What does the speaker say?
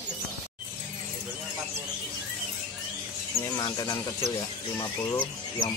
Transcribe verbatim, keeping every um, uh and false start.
Ini mantenan kecil ya, lima puluh, yang